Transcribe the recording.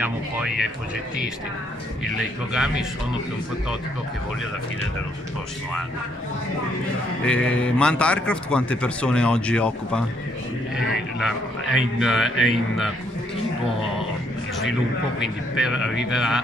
Poi ai progettisti. I programmi sono per un prototipo che voli alla fine dello prossimo anno. E Manta Aircraft quante persone oggi occupa? È in continuo sviluppo, quindi arriverà.